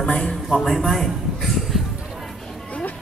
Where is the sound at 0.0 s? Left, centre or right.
Left.